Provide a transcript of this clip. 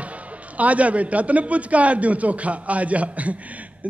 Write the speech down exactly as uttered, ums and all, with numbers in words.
आजा बेटा तने पुचकार दूं चोखा, आजा।